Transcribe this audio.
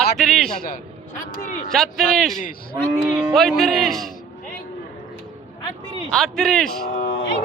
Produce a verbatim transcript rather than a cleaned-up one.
আটত্রিশ, সাতত্রিশ, পঁয়ত্রিশ, আটত্রিশ।